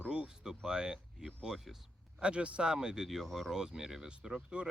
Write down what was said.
Гру вступає гіпофіз. Адже саме від його розмірів і структури